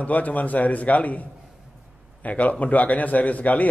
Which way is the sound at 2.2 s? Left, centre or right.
Left.